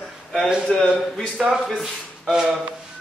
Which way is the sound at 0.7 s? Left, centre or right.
Centre.